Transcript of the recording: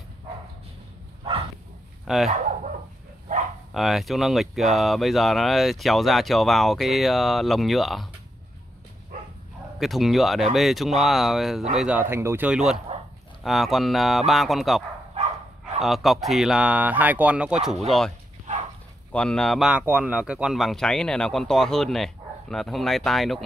Đây. Chúng nó nghịch, bây giờ nó trèo ra trèo vào cái lồng nhựa, cái thùng nhựa để bê chúng nó bây giờ thành đồ chơi luôn. Còn ba con cọc. Cọc thì là hai con nó có chủ rồi. Còn ba con là cái con vàng cháy này là con to hơn này, là hôm nay tai nó cũng.